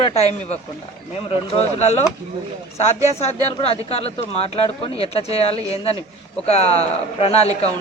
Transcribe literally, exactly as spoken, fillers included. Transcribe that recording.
Time ఇవ్వకుండా మేము రెండు రోజులలో సాధ్యాసాధ్యాలు కూడా అధికారులతో మాట్లాడుకొని ఎట్లా చేయాలి ఏందని ఒక ప్రణాళిక.